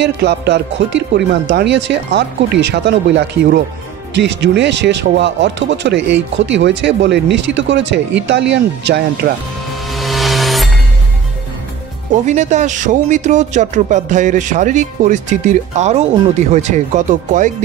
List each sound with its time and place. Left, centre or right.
0.0 s speech: right
9.8 s music: centre
12.3 s speech: right